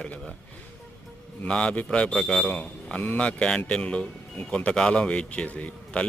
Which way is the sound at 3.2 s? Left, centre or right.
Centre.